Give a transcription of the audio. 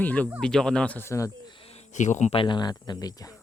Ilog. Video ko na lang sa sunod. Siko compile lang natin ng video.